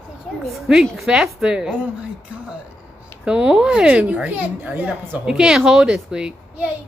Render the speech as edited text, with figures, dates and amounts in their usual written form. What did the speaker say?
Squeak faster. Oh my god. Come on. Are you not supposed to hold You can't hold it, Squeak. Yeah.